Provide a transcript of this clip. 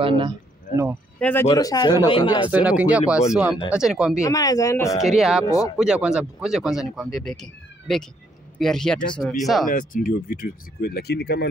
Bana. No. Naweza jirusha hata kwa hii maji. Sema Story na kuingia kwa kweli ball ni ya swamp. nani? Acha nikwambie. Ama naweza enda Fikiria hapo, kuja kwanza nikwambie Becky. Becky, we are here to solve. Just be Sawa? honest ndio vitu zikuwe, lakini kama.